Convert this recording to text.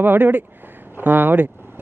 ಹೊಡಿ ಹೊಡಿ, ಹಾಂ ಹೊಡಿ.